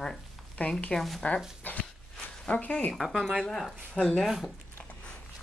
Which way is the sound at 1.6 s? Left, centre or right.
Left.